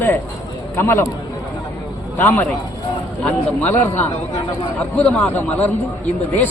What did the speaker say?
கமலம், தாமரை, அந்த மலர் தான் அற்புதமாக மலர்ந்து இந்த தேச.